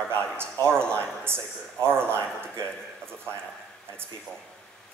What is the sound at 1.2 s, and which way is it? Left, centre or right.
Speech, right.